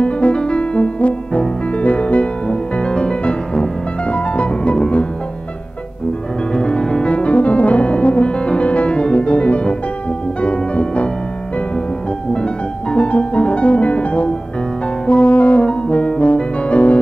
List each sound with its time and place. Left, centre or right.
0.0 s music: left
6.5 s music: centre
12.9 s music: left